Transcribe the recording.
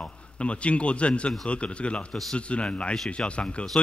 那么经过认证合格的这个老的师资呢，来学校上课。所以。